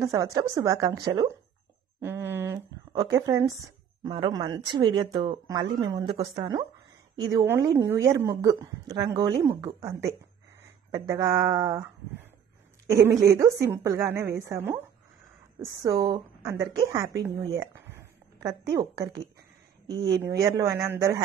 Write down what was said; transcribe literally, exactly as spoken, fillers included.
సంవత్సరం శుభాకాంక్షలు. Okay friends, మరో మంచి వీడియోతో మళ్ళీ మీ ముందుకు వస్తాను. ఇది only new year ముగ్గు, రంగోలీ ముగ్గు అంతే, పెద్దగా ఏమీ లేదు, సింపుల్గానే వేసాము. సో అందరికీ happy new year, ప్రతి ఒక్కరికి. ఈ న్యూ ఇయర్లో అయినా అందరూ.